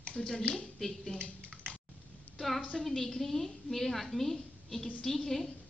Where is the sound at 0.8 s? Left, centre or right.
Centre.